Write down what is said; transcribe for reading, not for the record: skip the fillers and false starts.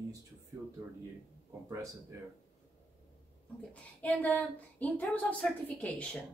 Is to filter the compressed air. Okay. And in terms of certification,